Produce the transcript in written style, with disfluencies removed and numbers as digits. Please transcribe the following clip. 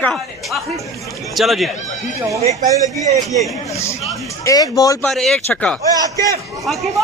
चलो जी, एक पहले लगी है, एक ये। एक बॉल पर एक छक्का।